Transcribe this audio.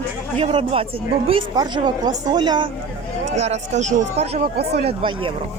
Євро 20 боби, спаржева квасоля, зараз скажу, спаржева квасоля 2 євро.